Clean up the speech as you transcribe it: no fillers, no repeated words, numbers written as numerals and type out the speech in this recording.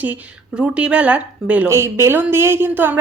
রুটি বেলার বেলন। এই বেলন দিয়েই কিন্তু আমরা